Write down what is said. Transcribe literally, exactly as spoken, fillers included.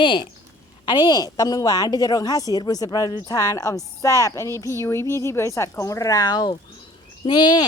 นี่ อันนี้ตำลึงหวานเบญจรงค์ห้าสีบริษัทประทานอ่อมแซบอันนี้พี่ยุ้ยพี่ที่บริษัทของเรา นี่